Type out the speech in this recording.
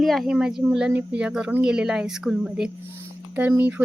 आहे. माझी मुलांनी पूजा करून गेलेला आहे स्कूलमध्ये. तर मी फुलं.